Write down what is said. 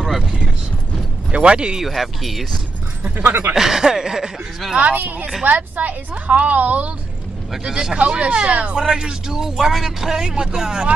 Do I have keys? Yeah, why do you have keys? Why do I have keys? He's been in the hospital. Bobby, his website is called The Like, does this have Dakota Show. What did I just do? Why am I even playing with that?